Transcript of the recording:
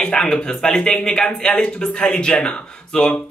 Echt angepisst, weil ich denke mir ganz ehrlich, du bist Kylie Jenner. So,